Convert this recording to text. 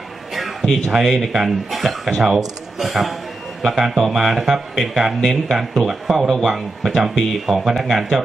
ที่ใช้ในการจัดกระเช้านะครับ ประการต่อมานะครับเป็นการเน้นการตรวจเฝ้าระวังประจำปีของพนักงานเจ้า